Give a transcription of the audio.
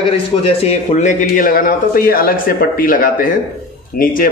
अगर इसको जैसे ये खुलने के लिए लगाना होता तो ये अलग से पट्टी लगाते हैं, नीचे।